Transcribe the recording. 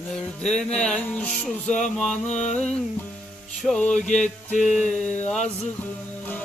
Ömür denen şu zamanın çoğu gitti azığı.